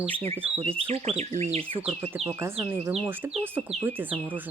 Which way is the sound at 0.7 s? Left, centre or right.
Right.